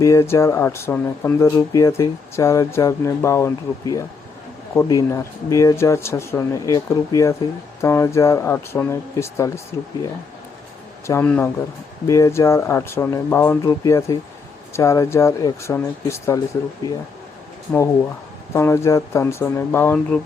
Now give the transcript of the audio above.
2815 રૂપિયાથી 4052 રૂપિયા. કોડીનાર 2601 રૂપિયાથી 3845 રૂપિયા. જામનગર 2852 રૂપિયાથી 4145 રૂપિયા. મહુવા 3352.